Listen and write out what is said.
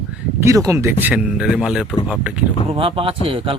কি রকম দেখছেন রেমালের প্রভাবটা কিরকম? প্রভাব আছে। কাল।